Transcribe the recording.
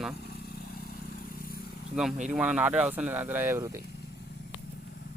చూద్దాం, ఇది మనం నాటే అవసరం లేదు, అంతలా పెరుగుతాయి.